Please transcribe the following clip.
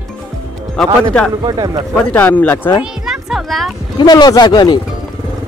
कति टाइम लाग्छ? किन लजाएको अनि?